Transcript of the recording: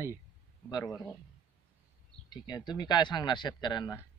नाही. बरोबर. ठीक आहे. तुम्ही काय सांगणार शेतकऱ्यांना?